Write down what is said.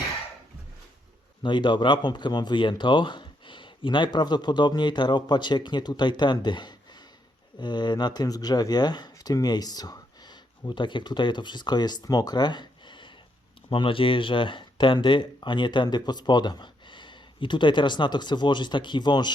No i dobra, pompkę mam wyjętą. I najprawdopodobniej ta ropa cieknie tutaj tędy. Na tym zgrzewie, w tym miejscu. Bo tak jak tutaj to wszystko jest mokre. Mam nadzieję, że tędy, a nie tędy pod spodem. I tutaj teraz na to chcę włożyć taki wąż.